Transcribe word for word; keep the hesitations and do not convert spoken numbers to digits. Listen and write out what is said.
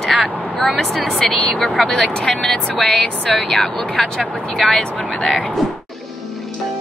At, we're almost in the city. We're probably like ten minutes away. So yeah, we'll catch up with you guys when we're there.